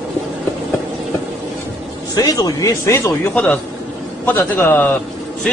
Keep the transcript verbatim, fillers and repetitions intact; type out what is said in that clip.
水煮鱼，水煮鱼或者或者这个。水。